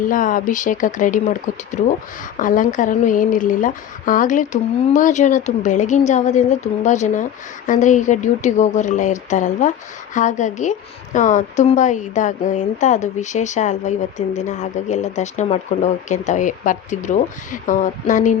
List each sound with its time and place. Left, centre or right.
0.1 s a woman's voice: left